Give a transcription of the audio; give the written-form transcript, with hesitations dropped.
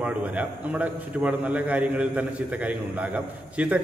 വരാം. നമ്മുടെ ചുറ്റുപാട് നല്ല കാര്യങ്ങളിൽ തന്നെ ചീത്ത കാര്യങ്ങളുണ്ടാകാം. ചീത്ത